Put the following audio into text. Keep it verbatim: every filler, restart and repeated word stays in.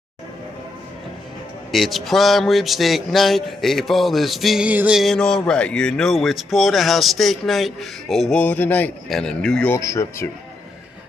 It's prime rib steak night. If all is feeling all right, you know it's porterhouse steak night. Oh, what a night. And a New York strip too.